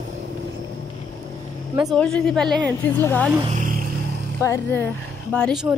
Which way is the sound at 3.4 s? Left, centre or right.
Right.